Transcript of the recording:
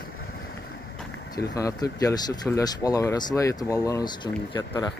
Telefon etib, kelishib, so'zlashib olaverasizlar. E'tiborlaringiz uchun katta rahmat.